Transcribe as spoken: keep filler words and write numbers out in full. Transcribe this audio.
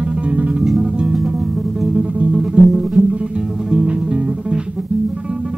(no speech)